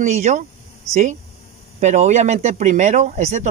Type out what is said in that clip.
Tornillo, ¿sí? Pero obviamente primero ese